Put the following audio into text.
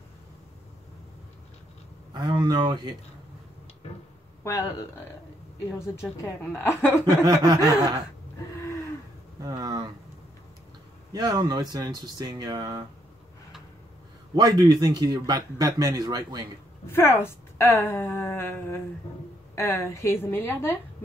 I don't know. Well, you're the Joker now. Yeah, I don't know. It's an interesting. Why do you think Batman is right wing? First, he's a milliardaire.